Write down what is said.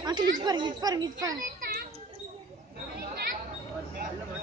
Uncle, இது பாருங்க, இது பாருங்க, இது பாருங்க.